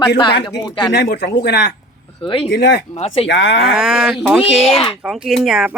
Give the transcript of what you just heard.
กินลูกนั้น กินให้หมดสองลูกเลยนะ เฮ้ย กินเลย มาสิ อย่า ของกิน ของกินอย่า